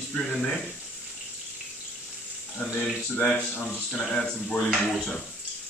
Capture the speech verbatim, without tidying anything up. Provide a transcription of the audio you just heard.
Teaspoon in there. And then to that, I'm just gonna add some boiling water.